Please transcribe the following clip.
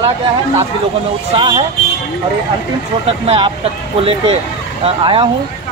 गया है, काफ़ी लोगों में उत्साह है और ये अंतिम छोर तक मैं आप तक को लेके आया हूँ।